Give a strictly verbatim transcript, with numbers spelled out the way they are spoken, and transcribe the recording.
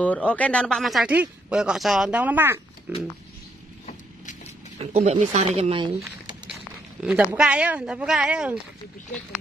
Oke, ndang Pak Mas Aldi, kowe kok so ndang Pak. Hmm. Aku mbek misari main. Ndak buka ayo, ndak buka ayo.